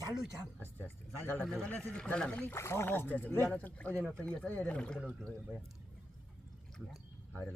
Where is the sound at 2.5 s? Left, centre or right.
Left.